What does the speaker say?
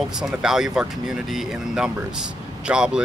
Focus on the value of our community in numbers. Jobless.